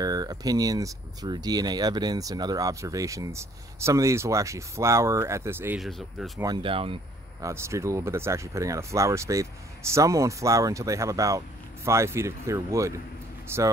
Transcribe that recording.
Opinions through DNA evidence and other observations. Some of these will actually flower at this age. There's one down the street a little bit that's actually putting out a flower spathe. Some won't flower until they have about 5 feet of clear wood. So.